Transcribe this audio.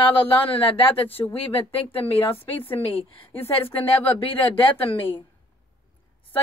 All alone, and I doubt that you even think to me. Don't speak to me. You said this can never be the death of me. So.